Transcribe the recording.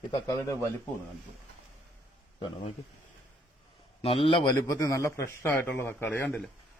ഈ തക്കാളിയുടെ വലിപ്പം ഒന്ന് കാണിച്ചു കണ്ടോ, നോക്കി, നല്ല വലിപ്പത്തിൽ നല്ല ഫ്രഷ് ആയിട്ടുള്ള തക്കാളി കണ്ടില്ലേ.